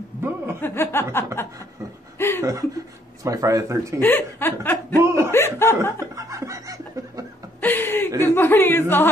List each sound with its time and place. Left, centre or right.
0.6 s speech: left
2.1 s chuckle: left
3.3 s speech: right
4.0 s speech: left
5.0 s chuckle: right
5.3 s speech: left
5.9 s chuckle: right
7.6 s chuckle: left
8.2 s speech: left